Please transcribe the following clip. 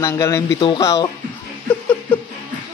Nanggal na yung bituka, oh.